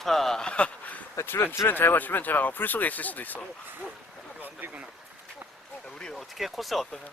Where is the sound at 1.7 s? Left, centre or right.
Left.